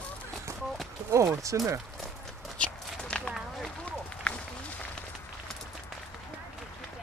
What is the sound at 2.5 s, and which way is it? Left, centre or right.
Walk, left.